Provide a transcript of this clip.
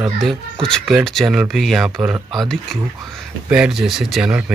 आप देख कुछ पेड चैनल भी यहाँ पर आदि क्यू पेड जैसे चैनल।